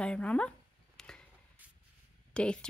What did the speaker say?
Diorama. Day